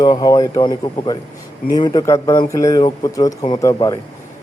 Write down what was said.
হওয়া এটা অনেক উপকারী। নিয়মিত কাঠবাদাম খেলে রোগ প্রতিরোধ ক্ষমতা বাড়ে।